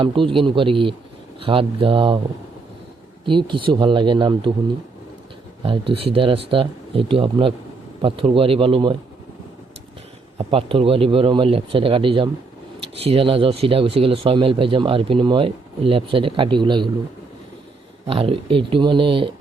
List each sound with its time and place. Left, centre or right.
0.0 s speech: right
3.2 s speech: centre
6.1 s speech: right
10.3 s speech: right
18.0 s speech: right